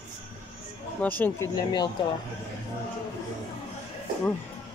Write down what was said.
Машинки для мелкого.